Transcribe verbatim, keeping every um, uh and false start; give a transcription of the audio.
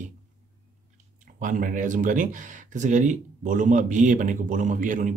वान भनेर एजुम गरेँ। त्यसै गरी भोल्युम अफ भिए भनेको volume of air हुने।